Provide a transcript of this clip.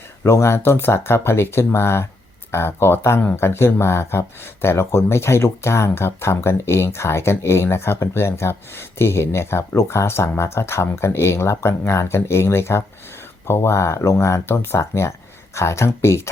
โรงงานต้นสักครับผลิตขึ้นมา ก่อตั้งกันขึ้นมาครับ แต่ละคนไม่ใช่ลูกจ้างครับทำกันเองขายกันเองนะครับเพื่อนๆครับ ที่เห็นเนี่ยครับลูกค้าสั่งมาก็ทำกันเองรับกันงานกันเองเลยครับ เพราะว่าโรงงานต้นสักเนี่ยขายทั้งปลีก